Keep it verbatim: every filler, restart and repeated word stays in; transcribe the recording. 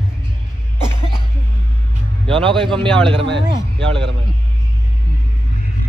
यो ना कोई मम्मी वाले घर में, ये वाले घर में।